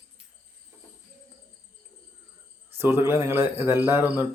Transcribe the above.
സുഹൃത്തുക്കളെ, നിങ്ങൾ ഇതെല്ലാവരും ഒന്ന്.